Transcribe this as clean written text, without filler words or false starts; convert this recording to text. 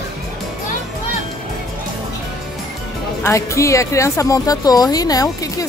Aqui a criança monta a torre, né? O que quiser.